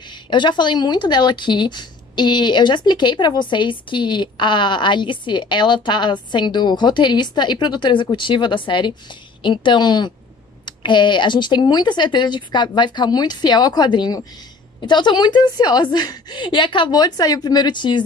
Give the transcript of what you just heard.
Eu já falei muito dela aqui e eu já expliquei pra vocês que a Alice, ela tá sendo roteirista e produtora executiva da série. Então, a gente tem muita certeza de que vai ficar muito fiel ao quadrinho. Então eu tô muito ansiosa. E acabou de sair o primeiro teaser.